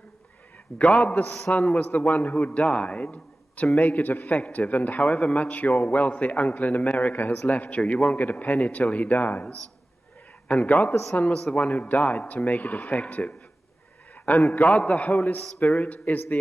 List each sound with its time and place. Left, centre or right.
0.7 s a man's voice: centre
1.6 s a man's voice: centre
1.9 s a man's voice: left
10.5 s a man's voice: left
14.7 s a man's voice: centre